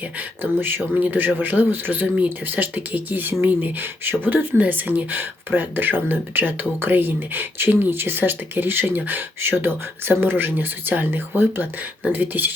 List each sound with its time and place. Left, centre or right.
0.2 s speech: right
9.4 s speech: right